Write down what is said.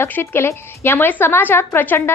लक्षित केले. यामुळे समाजात प्रचंड.